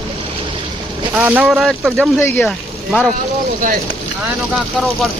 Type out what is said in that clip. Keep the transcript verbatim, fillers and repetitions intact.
આ નવરા એક તો જમ થઈ ગયા મારો. આનો કાંક કરવો પડશે.